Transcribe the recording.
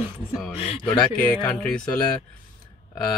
ඔව්නේ. ගොඩක් ඒ කන්ට්‍රීස් වල.